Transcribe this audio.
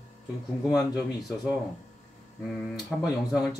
좀 궁금한 점이 있어서 한번 영상을.